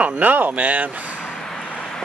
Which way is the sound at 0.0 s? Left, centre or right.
Right.